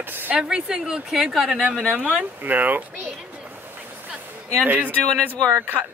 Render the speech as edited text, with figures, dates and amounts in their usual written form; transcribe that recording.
Every single kid got an M&M one? No. Andrew's doing his work.